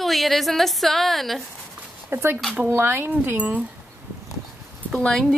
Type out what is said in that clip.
It is in the sun. It's like blinding, blinding.